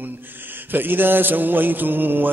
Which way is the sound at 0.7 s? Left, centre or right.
Right.